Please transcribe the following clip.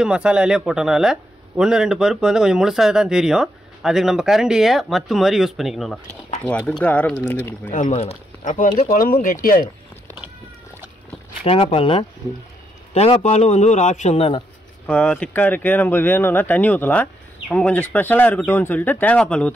மசாலாலே போட்டனால 1-2 பருப்பு வந்து கொஞ்சம் முழுசாக தான் தெரியும். அதுக்கு நம்ம கரண்டியை மத்து மாதிரி யூஸ் பண்ணிக்கணும்ண்ணா. ஓ, அதுக்கு தான் ஆரம்பத்துலேருந்து இப்படி பண்ணி. ஆமாங்கண்ணா. அப்போ வந்து குழம்பும் கெட்டியாயிரும். தேங்காய் பால்ண்ணா, தேங்காய் பாலும் வந்து ஒரு ஆப்ஷன் தாண்ணா. இப்போ திக்காக இருக்குது, நம்ம வேணும்னா தண்ணி ஊற்றலாம். நம்ம கொஞ்சம் ஸ்பெஷலாக இருக்கட்டும்னு சொல்லிட்டு தேங்காய் பால் ஊற்று.